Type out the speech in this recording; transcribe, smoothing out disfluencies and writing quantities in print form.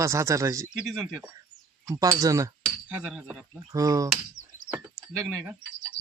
5,000ची. किती जण त्यात? पाच जण. हजार हजार आपलं. हो. लग्न आहे का?